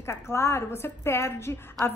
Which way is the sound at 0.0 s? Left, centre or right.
Left.